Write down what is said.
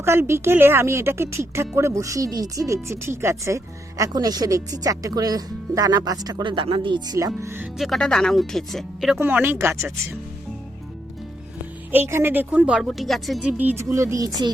কাল বিকেলে আমি এটাকে ঠিকঠাক করে বসিয়ে দিয়েছি, দেখছি ঠিক আছে। এখন এসে দেখছি 4টে করে দানা, 5টা করে দানা দিয়েছিলাম, যে কটা দানা উঠেছে। এরকম অনেক গাছ আছে। এইখানে দেখুন বরবটি গাছের যে বীজগুলো দিয়েছে, এই